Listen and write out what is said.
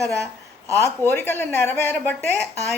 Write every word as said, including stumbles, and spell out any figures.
కదా. ఆ కోరికలు నెరవేరబట్టే ఆయన.